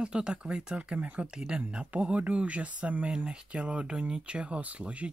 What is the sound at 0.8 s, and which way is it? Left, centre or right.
Speech, right.